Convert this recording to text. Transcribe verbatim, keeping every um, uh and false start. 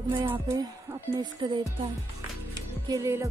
मैं यहाँ पे अपने इष्ट देवता के लिए।